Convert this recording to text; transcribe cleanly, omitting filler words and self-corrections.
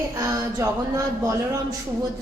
Jagannath, Balaram, Subhadra.